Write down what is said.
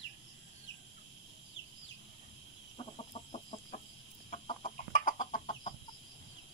(no speech)